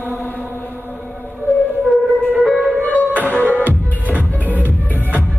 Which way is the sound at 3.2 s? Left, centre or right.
Left.